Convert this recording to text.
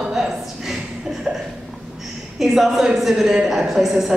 List. He's also exhibited at places such